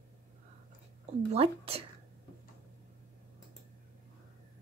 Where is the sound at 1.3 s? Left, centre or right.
Right.